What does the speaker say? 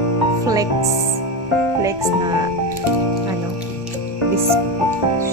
Flex. Flex na ano, biscuit.